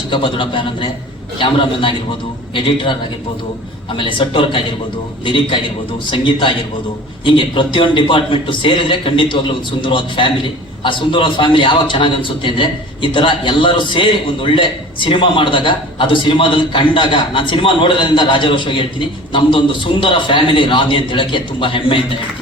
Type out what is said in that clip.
ಚಿಕ್ಕಪ್ಪ ದೊಡ್ಡಪ್ಪ ಯಾರಂದ್ರೆ ಕ್ಯಾಮ್ರಾಮನ್ ಆಗಿರ್ಬೋದು, ಎಡಿಟರ್ ಆಗಿರ್ಬೋದು, ಆಮೇಲೆ ಸೆಟ್ ವರ್ಕ್ ಆಗಿರ್ಬೋದು, ಲಿರಿಕ್ ಆಗಿರ್ಬೋದು, ಸಂಗೀತ ಆಗಿರ್ಬೋದು, ಹಿಂಗೆ ಪ್ರತಿಯೊಂದು ಡಿಪಾರ್ಟ್ಮೆಂಟು ಸೇರಿದ್ರೆ ಖಂಡಿತವಾಗ್ಲೂ ಒಂದು ಸುಂದರವಾದ ಫ್ಯಾಮಿಲಿ. ಆ ಸುಂದರವಾದ ಫ್ಯಾಮಿಲಿ ಯಾವಾಗ ಚೆನ್ನಾಗಿ ಅನ್ಸುತ್ತೆ ಅಂದರೆ, ಈ ಥರ ಎಲ್ಲರೂ ಸೇರಿ ಒಂದು ಒಳ್ಳೆ ಸಿನಿಮಾ ಮಾಡಿದಾಗ, ಅದು ಸಿನಿಮಾದಲ್ಲಿ ಕಂಡಾಗ. ನಾನು ಸಿನಿಮಾ ನೋಡೋದ್ರಿಂದ ರಾಜಾರೋಷವಾಗಿ ಹೇಳ್ತೀನಿ, ನಮ್ದೊಂದು ಸುಂದರ ಫ್ಯಾಮಿಲಿ ರಾನಿ ಅಂತ ಹೇಳಕ್ಕೆ ತುಂಬ ಹೆಮ್ಮೆಯಿಂದ ಹೇಳ್ತೀನಿ.